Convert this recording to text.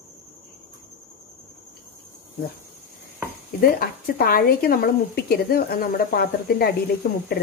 ഇത് അച്ച് താഴേക്ക് നമ്മൾ മുട്ടിക്കരുത്, നമ്മുടെ പാത്രത്തിന്റെ അടിയിലേക്ക് മുട്ടരുത്.